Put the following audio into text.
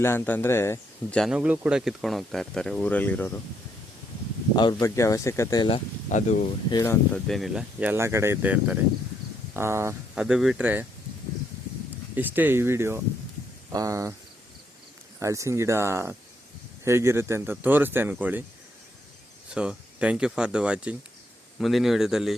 ಇಲ್ಲ ಅಂತಂದರೆ ಜನಗಳು ಕೂಡ ಕಿತ್ಕೊಂಡು ಹೋಗ್ತಾ ಇರ್ತಾರೆ ಊರಲ್ಲಿರೋರು. ಅವ್ರ ಬಗ್ಗೆ ಅವಶ್ಯಕತೆ ಇಲ್ಲ, ಅದು ಹೇಳೋ ಅಂಥದ್ದೇನಿಲ್ಲ, ಎಲ್ಲ ಕಡೆ ಇದ್ದೇ ಇರ್ತಾರೆ. ಅದು ಬಿಟ್ಟರೆ ಇಷ್ಟೇ ಈ ವಿಡಿಯೋ. ಹಲಸಿನ ಗಿಡ ಹೇಗಿರುತ್ತೆ ಅಂತ ತೋರಿಸ್ತೆ ಅಂದ್ಕೊಳ್ಳಿ. So thank you for the watching. ಮುಂದಿನ ವಿಡಿಯೋದಲ್ಲಿ.